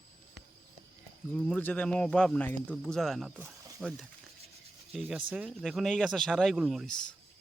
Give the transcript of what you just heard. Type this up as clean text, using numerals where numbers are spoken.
গোলমরিচের কোনো অভাব নাই, কিন্তু বোঝা যায় না তো। ওই দেখ, এই গাছে দেখুন, এই গাছে সারাই গোলমরিচ।